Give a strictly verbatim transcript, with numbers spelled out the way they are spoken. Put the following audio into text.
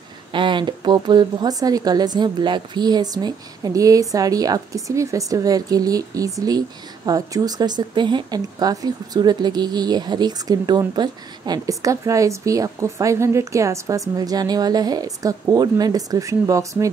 And purple, बहुत सारे colours हैं, ब्लैक भी है इसमें। एंड ये साड़ी आप किसी भी फेस्टिव वेयर के लिए ईजिली चूज़ कर सकते हैं एंड काफ़ी खूबसूरत लगेगी ये हर एक स्किन टोन पर। एंड इसका प्राइस भी आपको पाँच सौ के आसपास मिल जाने वाला है। इसका कोड मैं डिस्क्रिप्शन बॉक्स में।